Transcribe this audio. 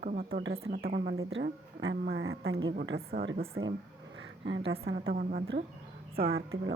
ಮತ್ತು ಡ್ರೆಸ್ಸನ್ನು ತೊಗೊಂಡು ಬಂದಿದ್ದರು. ನಮ್ಮ ತಂಗಿಗೂ ಡ್ರೆಸ್ಸು, ಅವರಿಗೂ ಸೇಮ್ ಡ್ರೆಸ್ಸನ್ನು ತೊಗೊಂಡು ಬಂದರು. ಸೊ ಆರತಿ.